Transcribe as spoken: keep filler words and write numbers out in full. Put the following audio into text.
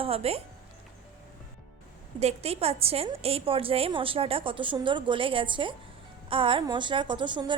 হবে। দেখতেই পাচ্ছেন এই পর্যায়ে মশলাটা কত সুন্দর গলে গেছে আর মশলার কত সুন্দর।